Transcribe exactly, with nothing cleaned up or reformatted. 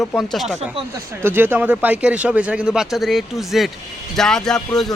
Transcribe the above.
পঞ্চাশ টাকা। তো যেহেতু আমাদের পাইকারি সব, এছাড়া কিন্তু বাচ্চাদের এ টু জেড যা যা প্রয়োজন।